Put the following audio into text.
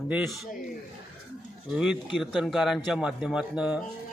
संदेश विविध कीर्तनकारांच्या माध्यमातून.